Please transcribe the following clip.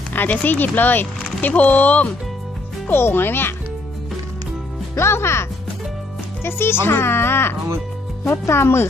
อ่ะเจสซี่หยิบเลย พี่ภูมิโก่งเลยเนี่ย เริ่มค่ะ เจสซี่ช้า เอามือ รสปลาหมึก